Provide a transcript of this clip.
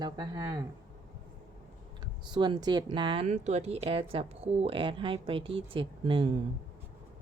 แล้วก็5ส่วน7นั้นตัวที่แอดจับคู่แอดให้ไปที่71